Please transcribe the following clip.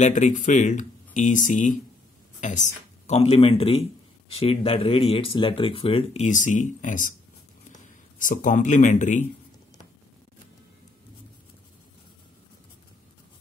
Electric field ECS. Complementary sheet that radiates electric field ECS. So complementary